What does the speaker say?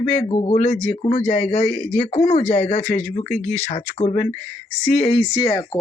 গুগলে যে কোনো জায়গায় ফেসবুকে গিয়ে সার্চ করবেন CHA।